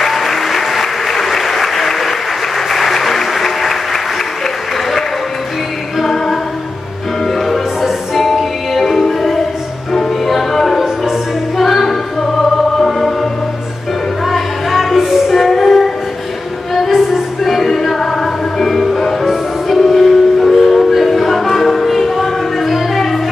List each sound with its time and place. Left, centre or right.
0.0 s applause: centre
5.9 s music: centre
14.2 s music: centre
15.3 s music: centre
16.9 s music: centre
17.6 s music: centre